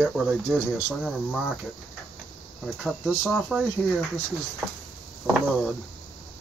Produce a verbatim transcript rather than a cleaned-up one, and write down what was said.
Get what I did here, so I'm gonna mark it. I'm gonna cut this off right here. This is the load.